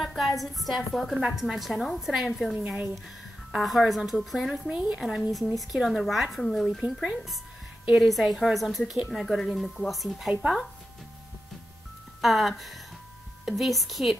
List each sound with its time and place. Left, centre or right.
0.0 s a woman's voice: centre
4.6 s speech: centre
5.3 s a woman's voice: centre
6.8 s speech: centre
7.9 s a woman's voice: centre
12.2 s a woman's voice: centre